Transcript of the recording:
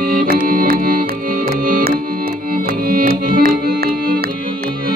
(no speech)